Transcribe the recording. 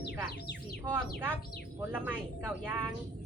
กะสิพร้อมกับผลไม้เก้าอย่าง